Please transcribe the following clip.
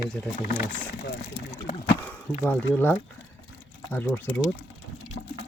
এই যে দেখেন মাছ, বালতিও লাল আর রোদ রোদ।